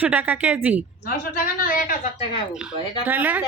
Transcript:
টাকা কেজি। 900 টাকা না, 1000 টাকা। তাহলে?